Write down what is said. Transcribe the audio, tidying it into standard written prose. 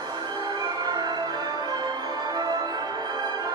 (no speech)